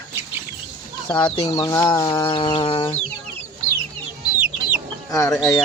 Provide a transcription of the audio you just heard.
Sa ating mga ari.